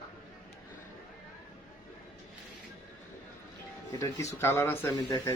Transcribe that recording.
এটার কিছু কালার আছে, আমি দেখাই।